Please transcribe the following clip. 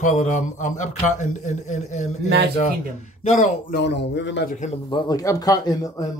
Call it Epcot and Magic Kingdom. No. We have Magic Kingdom, but like Epcot and